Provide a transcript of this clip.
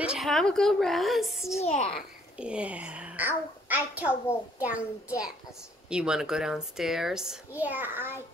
Did you have a good rest? Yeah. Yeah. I can walk downstairs. You want to go downstairs? Yeah, I.